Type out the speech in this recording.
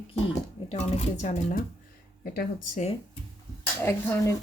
কি এটা অনেকে জানে না। এটা হচ্ছে এক ধরনের।